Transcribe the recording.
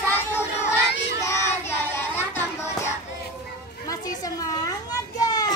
1, 2, 3, jayalah Kambojaku. Masih semangat gak?